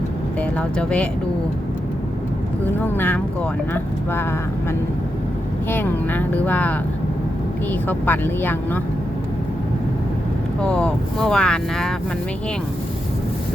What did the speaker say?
แต่เราจะแวะดู พื้นห้องน้ำก่อนนะ ว่ามัน แห้งนะ หรือว่า พี่เขาปั่นหรือยังเนาะ ก็เมื่อวานนะ มันไม่แห้ง